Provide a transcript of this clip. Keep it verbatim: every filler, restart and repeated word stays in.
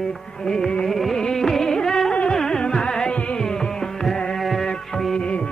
Hiranmayi Lakshmi.